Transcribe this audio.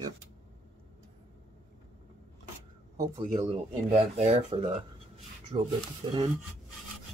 Yep. Hopefully get a little indent there for the drill bit to fit in.